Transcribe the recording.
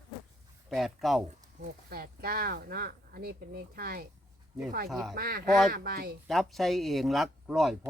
89 689เนาะอันนี้เป็นเลขท้าย เลข พ่อหยิบมา ท้ายพ่อ ห้าใบ จับใส่เองหลักร้อย